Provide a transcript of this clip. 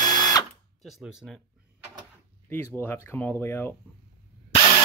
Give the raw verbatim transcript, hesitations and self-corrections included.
Just loosen it. These will have to come all the way out.